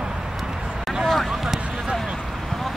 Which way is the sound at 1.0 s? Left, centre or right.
Centre.